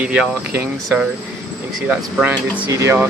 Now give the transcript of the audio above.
CDR King, so you can see that's branded CDR.